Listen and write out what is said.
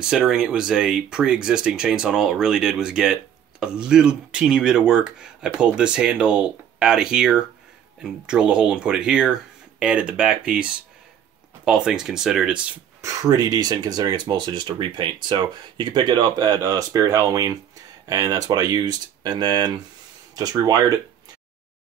Considering it was a pre-existing chainsaw, and all it really did was get a little teeny bit of work. I pulled this handle out of here and drilled a hole and put it here, added the back piece. All things considered, it's pretty decent considering it's mostly just a repaint. So you can pick it up at Spirit Halloween, and that's what I used, and then just rewired it.